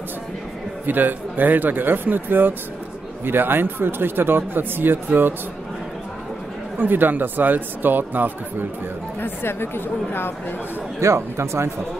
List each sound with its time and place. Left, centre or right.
0.8 s speech: right
6.8 s speech: right
9.2 s a woman's voice: left
11.0 s speech: right